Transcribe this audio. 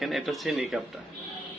এটা হচ্ছে নিকাবটা।